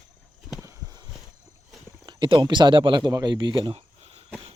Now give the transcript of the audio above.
Ito, umpisada pa lang ito, mga kaibigan, no?